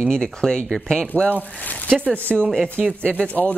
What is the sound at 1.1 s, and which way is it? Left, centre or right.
Speech, left.